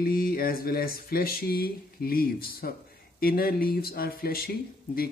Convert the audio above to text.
As well as fleshy leaves. So inner leaves are fleshy, they